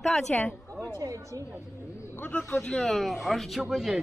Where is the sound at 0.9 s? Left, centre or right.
Right.